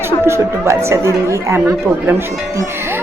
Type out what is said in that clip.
ছোট্ট ছোট্ট বাচ্চাদের নিয়ে এমন প্রোগ্রাম সত্যি।